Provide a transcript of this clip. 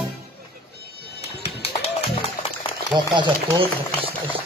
Boa tarde a todos.